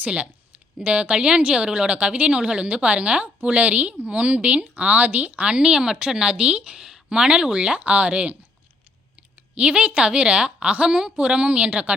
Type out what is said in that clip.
சில. இந்த கல்யாண்ஜி அவர்களோட கவிதை நூல்கள் வந்து பாருங்கள்: புலரி, முன்பின், ஆதி, அந்நியமற்ற நதி, மணல் உள்ள ஆறு. இவை தவிர அகமும் புறமும் என்ற